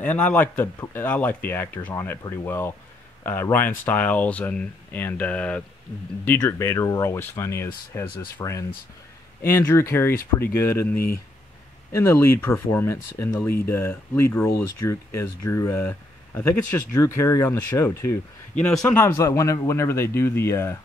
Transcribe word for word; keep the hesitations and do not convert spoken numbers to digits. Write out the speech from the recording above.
And I like the I like the actors on it pretty well. Uh, Ryan Stiles and and uh, Diedrich Bader were always funny as, as his friends. And Drew Carey's pretty good in the in the lead performance, in the lead uh, lead role as Drew as Drew. Uh, I think it's just Drew Carey on the show too. You know, sometimes like whenever whenever they do the uh,